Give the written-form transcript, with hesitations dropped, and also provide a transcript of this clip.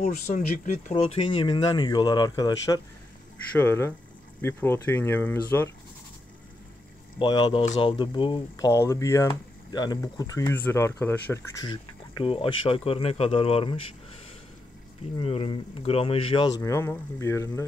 Burs'un Ciklit protein yeminden yiyorlar arkadaşlar. Şöyle bir protein yemimiz var. Bayağı da azaldı bu. Pahalı bir yem. Yani bu kutu 100 lira arkadaşlar. Küçücük bir kutu. Aşağı yukarı ne kadar varmış? Bilmiyorum. Gramaj yazmıyor ama bir yerinde.